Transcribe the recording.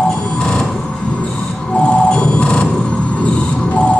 (no speech)